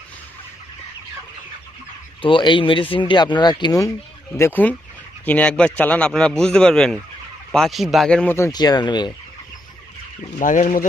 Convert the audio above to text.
তো এই মেডিসিনটি আপনারা কিনুন, দেখুন, কিনে একবার চালান, আপনারা বুঝতে পারবেন পাখি বাঘের মতন চেহারা নেবে, বাঘের মতন।